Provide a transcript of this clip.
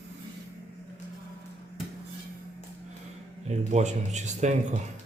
Як бачимо, чистенько.